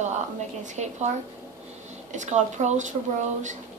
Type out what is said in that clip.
I'm making a skate park. It's called Pros for Bros.